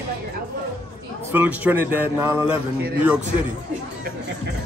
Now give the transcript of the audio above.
Felix Trinidad, 9/11, New York City.